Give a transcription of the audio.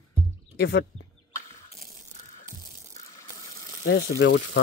There's the bilge pump.